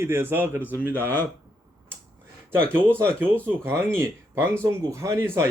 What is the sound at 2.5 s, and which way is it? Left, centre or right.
Speech, right.